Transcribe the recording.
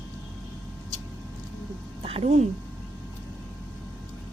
দারুণ।